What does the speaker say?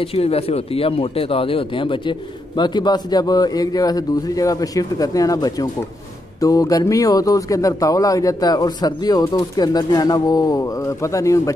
अच्छी वैसे होती है, मोटे ताज़े होते हैं बच्चे। बाकी बस जब एक जगह से दूसरी जगह पे शिफ्ट करते हैं ना बच्चों को, तो गर्मी हो तो उसके अंदर ताव लग जाता है और सर्दी हो तो उसके अंदर जो है ना वो पता नहीं।